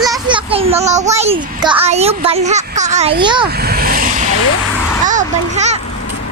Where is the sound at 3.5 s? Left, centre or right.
Right.